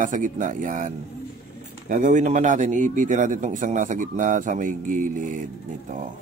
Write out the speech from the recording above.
Nasa gitna, yan. Gagawin naman natin, iipitin natin itong isang nasa gitna sa may gilid nito.